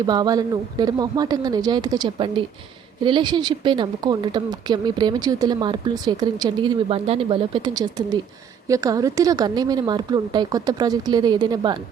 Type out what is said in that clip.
భావాలను నిర్మోహమాటంగా నిజాయితీగా చెప్పండి. రిలేషన్షిప్పై నమ్మకం ఉండటం ముఖ్యం. మీ ప్రేమ జీవితంలో మార్పులను స్వీకరించండి. ఇది మీ బంధాన్ని బలోపేతం చేస్తుంది. ఈ యొక్క వృత్తిలో గణనీయమైన మార్పులు ఉంటాయి. కొత్త ప్రాజెక్టు లేదా ఏదైనా